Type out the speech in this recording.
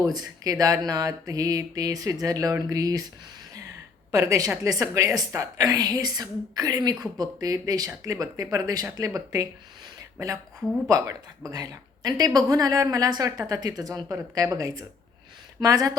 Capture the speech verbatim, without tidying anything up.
रोज केदारनाथ, हे ते, Switzerland, Greece, परदेशातले सगळे असतात. हे सगळे मी खूप बघते, देशातले बघते, परदेशातले बघते. मला खूप आवडतात बघायला आणि ते बघून आल्यावर मला असं वाटतं, आता तिथं जाऊन परत काय बघायचं. माझा तो.